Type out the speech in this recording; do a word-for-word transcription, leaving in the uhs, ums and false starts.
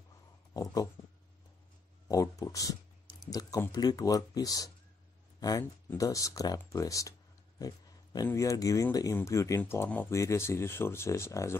out of outputs, the complete workpiece and the scrap waste, right? When we are giving the input in form of various resources as